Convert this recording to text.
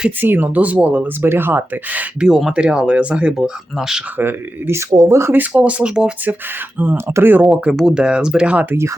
Офіційно дозволили зберігати біоматеріали загиблих наших військових, військовослужбовців. 3 роки буде зберігати їх.